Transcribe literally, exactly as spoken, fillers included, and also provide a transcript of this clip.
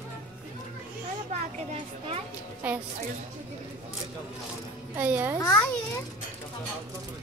Merhaba arkadaşlar. Ayaz. Ayaz. Hayır.